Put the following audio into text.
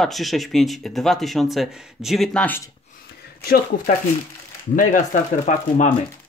365 2019. W środku w takim mega starter packu mamy